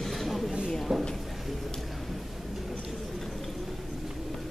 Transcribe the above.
Oh, yeah.